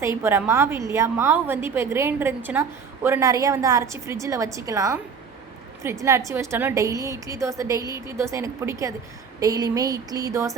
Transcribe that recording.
செய்ய போகிறேன். மாவு இல்லையா, மாவு வந்து இப்போ கிரைண்டர் இருந்துச்சுன்னா ஒரு நிறையா வந்து அரைச்சி ஃப்ரிட்ஜில் வச்சுக்கலாம். ஃப்ரிட்ஜில் அரைச்சி வச்சிட்டாலும் டெய்லியும் இட்லி தோசை, டெய்லி இட்லி தோசை எனக்கு பிடிக்காது. டெய்லியுமே இட்லி தோசை.